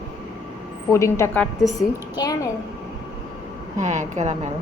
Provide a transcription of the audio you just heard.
পুডিংটা কাটতেছি। ক্যারামেল। হ্যাঁ, ক্যারামেল।